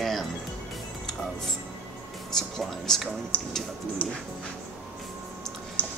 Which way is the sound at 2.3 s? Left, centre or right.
Centre.